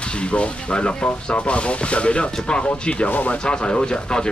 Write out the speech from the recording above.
四五，来6包300块，食袂了100块，试食看觅，炒菜好食，头一。